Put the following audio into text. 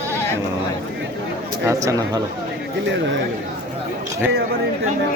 ও, আচ্ছা, না ভালো। ক্লিয়ার হয়ে গেল।